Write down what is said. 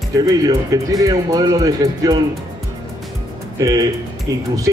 Que Emilio, que tiene un modelo de gestión inclusivo.